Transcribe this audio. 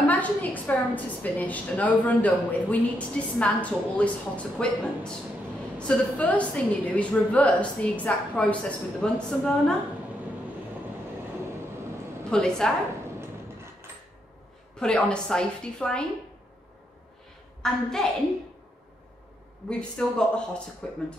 Imagine the experiment is finished and over and done with. We need to dismantle all this hot equipment. So the first thing you do is reverse the exact process with the Bunsen burner. Pull it out, put it on a safety flame, and then we've still got the hot equipment.